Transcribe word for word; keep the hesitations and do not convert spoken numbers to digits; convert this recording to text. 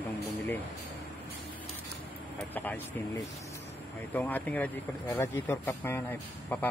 Itong bumili. At saka stainless. Itong ating radiator, radiator cap ngayon ay papa.